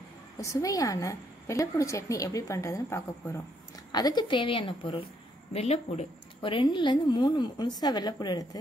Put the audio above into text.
ஒரு சுவையான வெள்ளைப்பூடு சட்னி எப்படி பண்ணுறதுன்னு பார்க்க போகிறோம். அதுக்கு தேவையான பொருள் வெள்ளைப்பூடு. ஒரு 2லேருந்து 3 முழுசாக வெள்ளைப்பூடு எடுத்து.